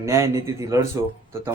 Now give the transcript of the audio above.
ન્યાય નીતિથી લડશો તો.